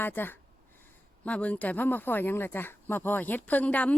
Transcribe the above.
จ้ะ มาเบิ่งจอยพามาพ้อหยังล่ะจ้ะ มาพ้อเห็ดเผิ้งดำ